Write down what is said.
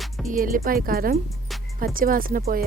ఈ ఎల్లిపాయ కారం పచ్చివాసన పోయే.